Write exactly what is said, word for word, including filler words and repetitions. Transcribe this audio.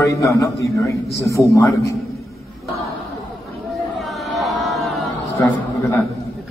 No, not D B R E. This is a full mitre kit. It's perfect. Look at that.